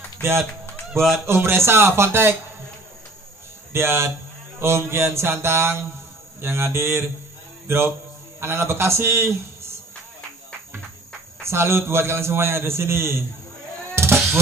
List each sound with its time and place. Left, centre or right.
1.2 s a man's voice: right
3.7 s a man's voice: right
11.4 s a man's voice: right
13.9 s music: right